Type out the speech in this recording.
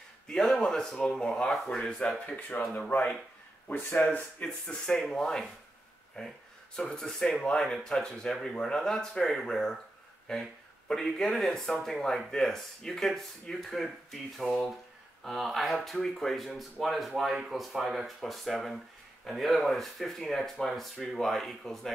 The other one that's a little more awkward is that picture on the right, which says it's the same line. Okay? So if it's the same line, it touches everywhere. Now that's very rare. Okay? But you get it in something like this. You could be told, I have two equations. One is y equals 5x plus 7, and the other one is 15x minus 3y equals